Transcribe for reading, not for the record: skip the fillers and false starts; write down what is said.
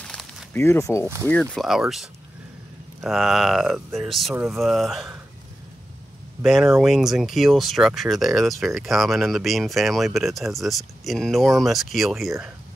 Beautiful, weird flowers. There's sort of a banner wings and keel structure there that's very common in the bean family, but it has this enormous keel here.